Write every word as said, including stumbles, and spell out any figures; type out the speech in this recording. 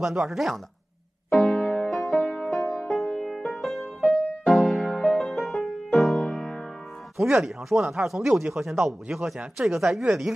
半段是这样的。从乐理上说呢，它是从六级和弦到五级和弦，这个在乐理。